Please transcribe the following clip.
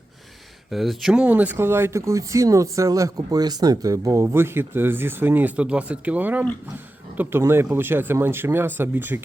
Чому вони складають таку ціну, це легко пояснити, бо вихід зі свині 120 кг, тобто в неї виходить менше м'яса, більше.